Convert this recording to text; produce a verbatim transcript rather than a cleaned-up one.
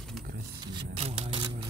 Некрасивая. Попугай.